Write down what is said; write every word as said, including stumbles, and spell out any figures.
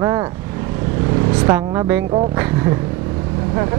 Stangna bengkok.